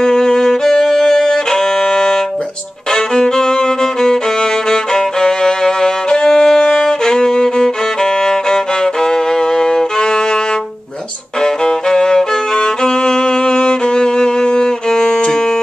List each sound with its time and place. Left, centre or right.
0.0 s violin: left
11.4 s violin: left
14.9 s music: left